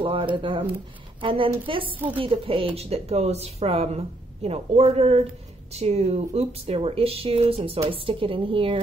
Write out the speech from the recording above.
Lot of them. And then this will be the page that goes from, you know, ordered to, oops, there were issues, and so I stick it in here.